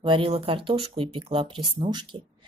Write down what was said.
Варила картошку и пекла преснушки.